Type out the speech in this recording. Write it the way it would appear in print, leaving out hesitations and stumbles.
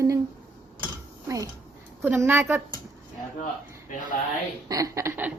นึง ไม่คุณอำนาจก็ แล้วก็เป็นอะไร